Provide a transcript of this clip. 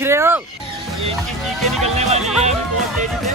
रहे हो? ये इनकी चीखें निकलने वाली है अभी बहुत तेजी से।